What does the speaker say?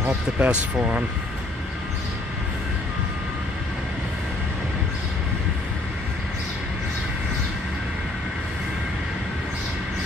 Hope the best for him.